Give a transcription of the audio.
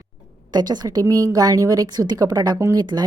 त्याच्यासाठी मी गाळणीवर एक सुती कपडा टाकून घेतला.